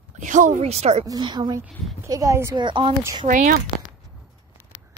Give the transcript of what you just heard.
He'll restart filming. Okay, guys, we're on the tramp.